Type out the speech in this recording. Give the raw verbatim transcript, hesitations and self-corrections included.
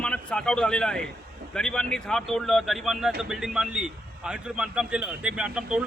प्रमाणात साठावड झालेला आहे. गरिबांनी झाड तोडलं, गरिबांना बिल्डिंग बांधली, अनधिकृत बांधकाम केलं, ते बांधकाम तोडलं.